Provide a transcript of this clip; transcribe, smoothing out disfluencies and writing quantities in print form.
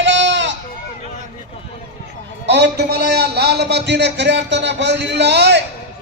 अहो, तुम्हाला या लाल मातीने खऱ्या अर्थानं बळ दिलेलं आहे.